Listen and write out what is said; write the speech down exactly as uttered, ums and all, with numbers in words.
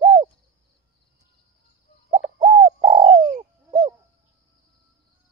(no speech)